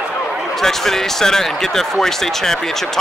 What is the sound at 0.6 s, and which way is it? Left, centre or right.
Speech, centre.